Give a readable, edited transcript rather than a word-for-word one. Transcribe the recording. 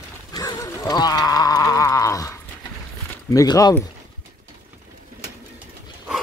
Ah, mais grave.